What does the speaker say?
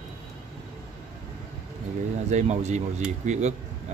Cái dây màu gì màu gì quy ước.